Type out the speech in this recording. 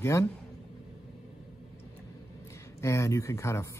Again, and you can kind of